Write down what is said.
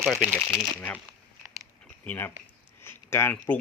ก็จะเป็นแบบนี้เห็นไหมครับ นี่นะครับ การปรุง